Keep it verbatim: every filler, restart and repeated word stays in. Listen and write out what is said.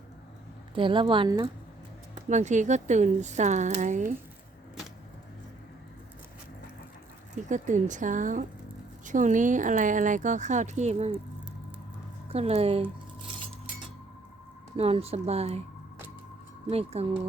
แต่ละวันเนาะ บางทีก็ตื่นสาย ทีก็ตื่นเช้า ช่วงนี้อะไรอะไรก็เข้าที่มั่ง ก็เลย นอนสบาย ไม่กังวล